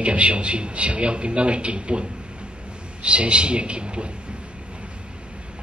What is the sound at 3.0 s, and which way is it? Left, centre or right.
A man's voice, right.